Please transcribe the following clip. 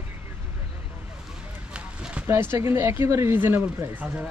প্রাইসটা কিন্তু একেবারে রিজনেবল প্রাইস।